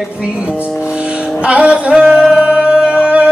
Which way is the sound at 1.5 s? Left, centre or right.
Right.